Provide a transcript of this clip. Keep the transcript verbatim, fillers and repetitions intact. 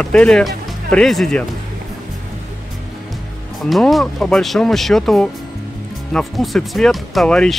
Отеле «Президент». Но, по большому счету, на вкус и цвет товарищ.